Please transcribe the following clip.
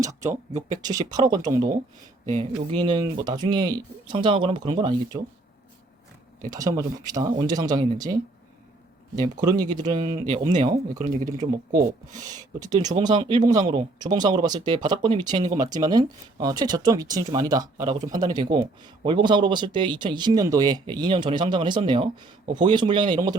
작죠. 678억 원 정도. 네, 여기는 뭐 나중에 상장하거나 뭐 그런 건 아니겠죠. 네, 다시 한번 좀 봅시다. 언제 상장했는지. 네, 뭐 그런 얘기들은 없네요. 네, 그런 얘기들은 좀 없고, 어쨌든 주봉상, 일봉상으로, 주봉상으로 봤을 때 바닥권에 위치해 있는 건 맞지만은 최저점 위치는 좀 아니다라고 좀 판단이 되고, 월봉상으로 봤을 때 2020년도에 2년 전에 상장을 했었네요. 보유매수 물량이나 이런 것들은